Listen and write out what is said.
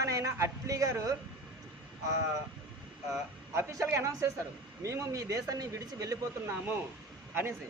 అయిన అట్లీ గారు అఫీషియల్గా అనౌన్స్ చేశారు, మేము మీ దేశాన్ని విడిచి వెళ్ళిపోతున్నాము అనేసి.